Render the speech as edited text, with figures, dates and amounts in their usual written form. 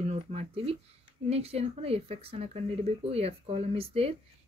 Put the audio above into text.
Denote ಮಾಡ್ತೀವಿ. Next ಏನಪ್ಪ ಅಂದ್ರೆ F ಎಕ್ಸನ್ನು ಕಂಡುಹಿಡಬೇಕು. F column is there.